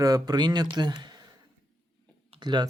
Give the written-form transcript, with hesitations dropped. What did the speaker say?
Треба прийняти для.